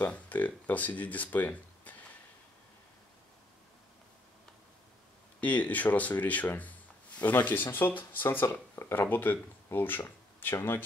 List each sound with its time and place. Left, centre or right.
0.0 s speech: centre
5.4 s speech: centre